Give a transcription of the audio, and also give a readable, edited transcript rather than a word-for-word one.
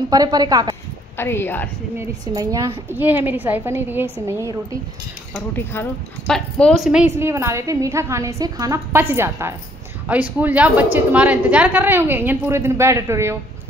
परे परे का। अरे यार मेरी सिमैया, ये है मेरी शाही पनीर, ये है सिमैया, ये रोटी, और रोटी खा लो। पर वो सिमई इसलिए बना लेते, मीठा खाने से खाना पच जाता है। और स्कूल जाओ, बच्चे तुम्हारा इंतजार कर रहे होंगे, यहाँ पूरे दिन बैठ रहे हो।